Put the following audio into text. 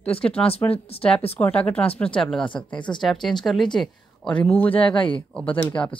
तो इसके transparent strap, इसको हटाकर ट्रांसपेरेंट स्ट्रैप लगा सकते हैं। इसका स्ट्रैप चेंज कर लीजिए और रिमूव हो जाएगा ये, और बदल के आप इसको।